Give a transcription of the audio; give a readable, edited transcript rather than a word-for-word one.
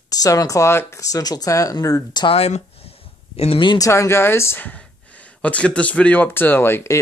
7 o'clock Central Standard Time. In the meantime, guys, let's get this video up to like